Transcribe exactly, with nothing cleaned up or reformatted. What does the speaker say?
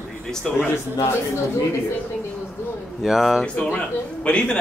They, they still around. They just not in They still the media. doing the same thing they was doing. Yeah. They still around. But even.